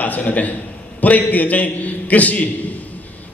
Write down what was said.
छैन त्यहाँ, पुरै चाहिँ कृषि।